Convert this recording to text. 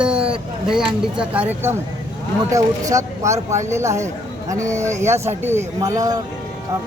दहीहंडीचा कार्यक्रम मोठ्या उत्साहात पार पाडलेला आहे आणि यासाठी मला.